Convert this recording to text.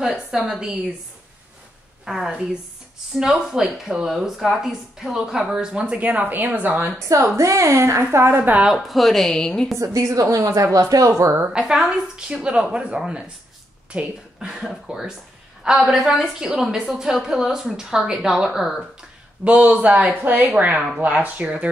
Put some of these snowflake pillows. Got these pillow covers once again off Amazon. So then I thought about putting, so these are the only ones I have left over. I found these cute little, what is on this? Tape, of course. But I found these cute little mistletoe pillows from Target Dollar or Bullseye Playground last year.